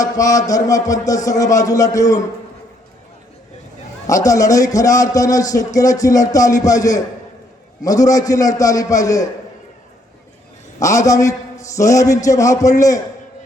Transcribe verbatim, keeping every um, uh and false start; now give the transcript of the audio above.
पात, धर्म, पंथ सगळं बाजूला ठेवून आता लढाई खऱ्या अर्थानं शेतकऱ्याची लढता आली पाहिजे, मजुराची लढता आली पाहिजे. आज आम्ही सोयाबीनचे भाव पडले.